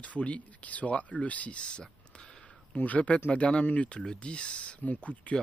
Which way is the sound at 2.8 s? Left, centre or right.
Left.